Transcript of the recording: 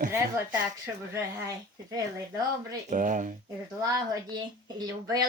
Треба так, щоб вже гай, жили добре і в злагоді, і любили.